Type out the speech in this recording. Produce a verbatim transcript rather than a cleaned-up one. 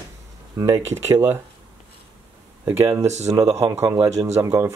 Naked Killer. Again, this is another Hong Kong Legends. I'm going for.